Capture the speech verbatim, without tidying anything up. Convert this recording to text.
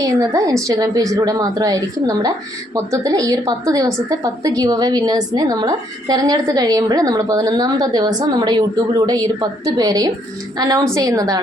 ചെയ്യുന്നത് ഇൻസ്റ്റാഗ്രാം പേജിലൂടെ മാത്രമായിരിക്കും. നമ്മുടെ മൊത്തത്തിൽ ഈ ഒരു പത്ത് ദിവസത്തെ പത്ത് ഗിവ് അവേ വിന്നേഴ്സിനെ നമ്മൾ തിരഞ്ഞെടുത്ത് കഴിയുമ്പോൾ നമ്മൾ പതിനൊന്നാമത്തെ ദിവസം നമ്മുടെ യൂട്യൂബിലൂടെ ഈ ഒരു പത്ത് പേരെയും അനൗൺസ് ചെയ്യുന്നതാണ്.